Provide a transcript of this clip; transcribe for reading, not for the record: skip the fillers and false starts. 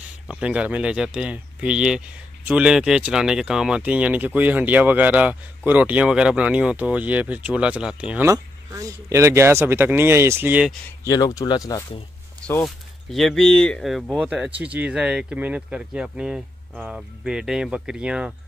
अपने घर में ले जाते हैं। फिर ये चूल्हे के चलाने के काम आती हैं, यानी कि कोई हंडिया वगैरह, कोई रोटियां वगैरह बनानी हो तो ये फिर चूल्हा चलाते हैं, है ना? हाँ जी। इधर गैस अभी तक नहीं है, इसलिए ये लोग चूल्हा चलाते हैं। सो ये भी बहुत अच्छी चीज़ है कि मेहनत करके अपने भेड़ें, बकरियां।